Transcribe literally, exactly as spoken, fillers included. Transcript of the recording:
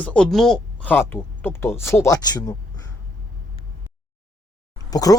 Одну хату, тобто Словаччину. Покровитель.